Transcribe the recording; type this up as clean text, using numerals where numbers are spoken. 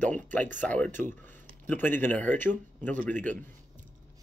Don't like sour to the point it's gonna hurt you. Those are really good.